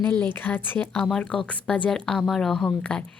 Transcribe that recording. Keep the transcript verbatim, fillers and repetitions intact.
লেখা আছে, আমার কক্সবাজার আমার অহংকার।